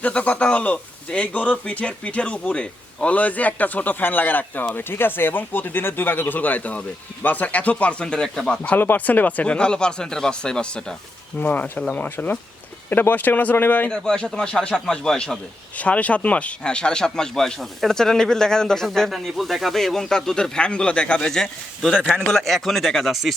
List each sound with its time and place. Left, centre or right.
0.0 s a man's voice: left
8.7 s speech: left; by 10.9 s centre
11.3 s a man's voice: left
13.9 s speech: centre
15.8 s speech: left; by 18.9 s centre
19.1 s speech: centre
22.3 s speech: centre